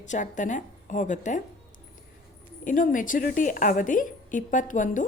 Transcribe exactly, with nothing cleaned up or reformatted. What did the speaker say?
ಹೆಚ್ಚಾಗ್ತಾನೆ ಹೋಗುತ್ತೆ. ಇನ್ನು ಮೆಚುರಿಟಿ ಅವಧಿ ಇಪ್ಪತ್ತೊಂದು.